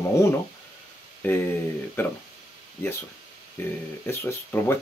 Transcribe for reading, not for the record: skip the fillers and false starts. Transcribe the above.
Uno, pero no. Y eso es propuesta.